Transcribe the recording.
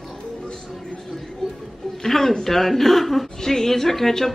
I'm done. She eats her ketchup.